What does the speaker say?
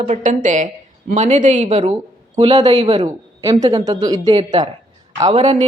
ಪಟ್ಟಂತೆ ಮನೆ ದೈವರು, ಕುಲದೈವರು ಎಂಬತಕ್ಕಂಥದ್ದು ಇದ್ದೇ ಇರ್ತಾರೆ. ಅವರ.